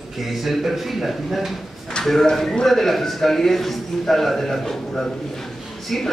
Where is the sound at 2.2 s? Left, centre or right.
Centre.